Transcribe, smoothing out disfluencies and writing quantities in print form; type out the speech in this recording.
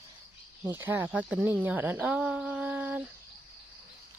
นี่ค่ะผักตำนินยอดอ่อนๆ